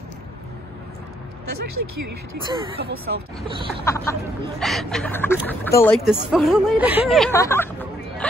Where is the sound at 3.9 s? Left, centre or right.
Centre.